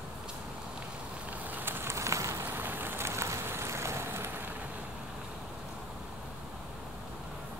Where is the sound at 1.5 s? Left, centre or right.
Right.